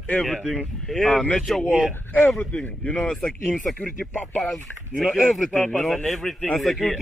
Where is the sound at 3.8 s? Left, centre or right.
Left.